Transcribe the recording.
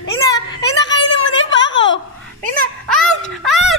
Ina, ina, kainin mo na yung paa ko. Ina, ouch! Ouch!